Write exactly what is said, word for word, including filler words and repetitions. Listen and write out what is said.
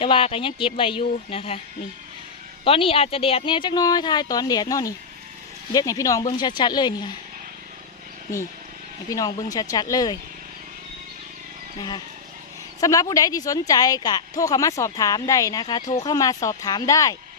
แต่ว่าก็ยังเก็บไว้อยู่นะคะ นี่ ตอนนี้อาจจะแดดแน่จักหน้อยทายตอนแดดเนาะนี่ เด็ดให้พี่น้องเบิ่งชัดๆเลยนี่ค่ะ นี่ให้พี่น้องเบิ่งชัดๆเลย นะคะ สำหรับผู้ใดที่สนใจกะโทรเข้ามาสอบถามได้นะคะ โทรเข้ามาสอบถามได้